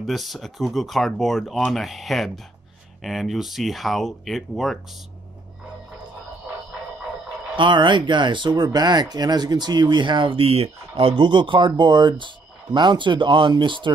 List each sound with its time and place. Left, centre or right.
0.0 s speech: centre
7.5 s speech: right